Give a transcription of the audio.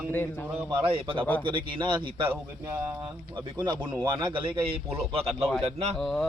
Green itsura, pare. Pag-abot ko di kaina, kita ko gid nga, abi ko naabunuhan na, gali kay 10 pa ka adlaw edad na. Oo.